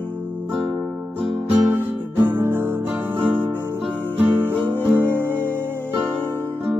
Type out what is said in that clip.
You better love, love, yeah, you better.